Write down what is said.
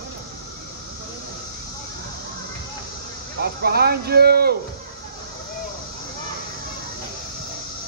Watch behind you.